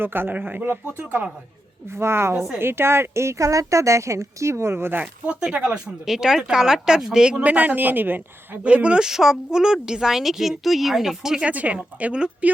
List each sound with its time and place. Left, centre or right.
0.0 s speech: right
1.9 s a woman's voice: right
4.9 s speech: right
7.4 s speech: right
8.6 s speech: centre
11.4 s speech: right